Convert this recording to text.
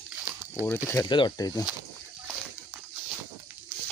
पोरं इथे खेळतात वाटतं इथं.